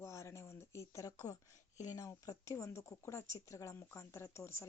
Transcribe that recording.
ಆರನೇ ಒಂದು ಈ ಥರಕ್ಕೂ ಇಲ್ಲಿ ನಾವು ಪ್ರತಿಯೊಂದಕ್ಕೂ ಕೂಡ ಚಿತ್ರಗಳ ಮುಖಾಂತರ ತೋರಿಸಲಾಗಿದೆ.